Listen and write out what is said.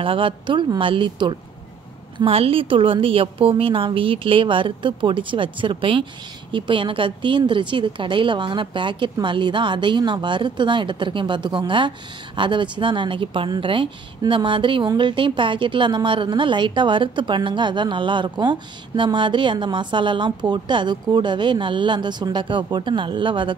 மிளகாத்தூள், மல்லித்தூள். மல்லித்தூள் வந்து எப்போவுமே நான் வீட்டிலே வறுத்து பொடிச்சு வச்சுருப்பேன். இப்போ எனக்கு அது தீந்துருச்சு. இது கடையில் வாங்கின பேக்கெட் மல்லி தான், அதையும் நான் வறுத்து தான் எடுத்திருக்கேன் பார்த்துக்கோங்க. அதை வச்சு தான் நான் இன்றைக்கி பண்ணுறேன். இந்த மாதிரி உங்கள்கிட்டையும் பேக்கெட்டில் அந்த மாதிரி இருந்ததுன்னா லைட்டாக வறுத்து பண்ணுங்கள், அதுதான் நல்லாயிருக்கும். இந்த மாதிரி அந்த மசாலாலாம் போட்டு அது கூடவே நல்லா அந்த சுண்டக்காவை போட்டு நல்லா.